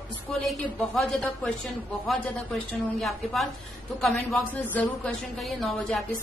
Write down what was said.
इसको लेके बहुत ज्यादा क्वेश्चन होंगे आपके पास, तो कमेंट बॉक्स में जरूर क्वेश्चन करिए। 9 बजे आपके।